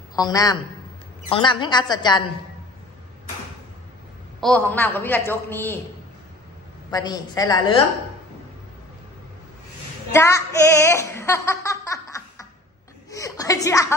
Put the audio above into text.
ห้องน้ำ ห้องน้ำแห่งอัศจรรย์ โอ้ ห้องน้ำก็มีกระจกนี่ บัดนี้ใส่ละเริ่ม จ๊ะเอ๋ ไปสิอา